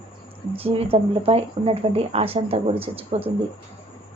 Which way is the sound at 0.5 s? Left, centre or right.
Right.